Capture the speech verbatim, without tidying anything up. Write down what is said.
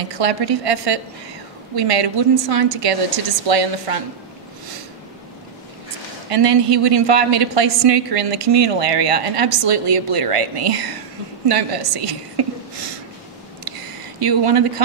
A collaborative effort, we made a wooden sign together to display on the front. And then he would invite me to play snooker in the communal area and absolutely obliterate me. No mercy. You were one of the